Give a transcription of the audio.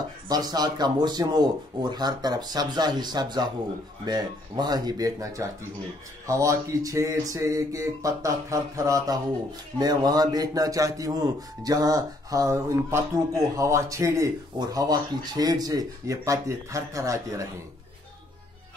बरसात का मौसम हो और हर तरफ सब्जा ही सब्जा हो, मैं वहाँ ही बैठना चाहती हूँ। हवा की छेड़ से एक एक पत्ता थर थराता हो, मैं वहाँ बैठना चाहती हूँ जहाँ इन पत्तों को हवा छेड़े और हवा की छेड़ से ये पत्ते थर थराते रहें।